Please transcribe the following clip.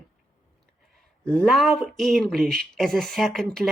Love English as a second.